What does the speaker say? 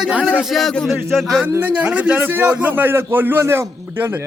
അന്നെ ഞങ്ങൾ കൊല്ലും. കൊല്ലുവല്ലേ.